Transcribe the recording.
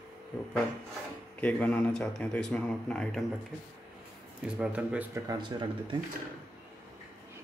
के ऊपर केक बनाना चाहते हैं तो इसमें हम अपना आइटम रख के इस बर्तन को इस प्रकार से रख देते हैं।